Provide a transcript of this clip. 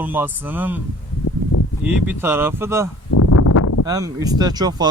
Olmasının iyi bir tarafı da hem üstte çok fazla.